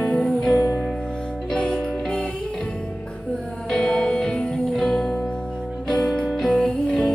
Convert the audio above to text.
Make me cry, you make me.